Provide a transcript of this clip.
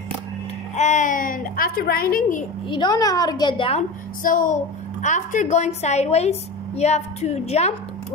And after grinding, you don't know how to get down. So after going sideways, you have to jump.